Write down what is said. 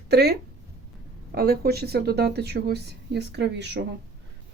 Три, але хочеться додати чогось яскравішого.